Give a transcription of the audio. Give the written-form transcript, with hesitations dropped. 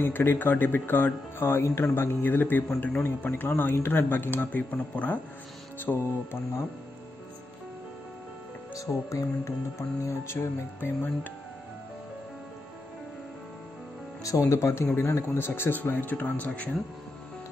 Credit card, debit card, internet banking எதில் பே பண்ணுறீங்களோ நீங்கள் பண்ணிக்கலாம். நான் இன்டர்நெட் பேங்கிங் தான் பே பண்ண போகிறேன். ஸோ பண்ணலாம். ஸோ பேமெண்ட் வந்து பண்ணியாச்சு, make payment. So வந்து பார்த்திங்க அப்படின்னா எனக்கு வந்து சக்ஸஸ்ஃபுல் ஆயிடுச்சு ட்ரான்சாக்ஷன்.